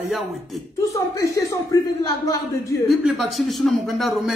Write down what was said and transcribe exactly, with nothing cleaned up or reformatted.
Yawe te. Tous ont péché, sont privés de la gloire de Dieu. Bible ebakisi biso na mokanda Romain.